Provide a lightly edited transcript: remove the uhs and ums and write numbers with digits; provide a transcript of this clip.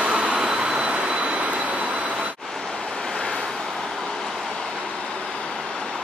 (no speech)